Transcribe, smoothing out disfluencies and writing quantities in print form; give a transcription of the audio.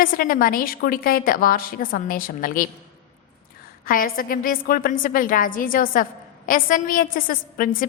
President Maneesh Kudikkayath വാർഷിക സന്ദേശം നൽകി. Higher secondary school principal Rajeev Joseph, SNVHSS principal.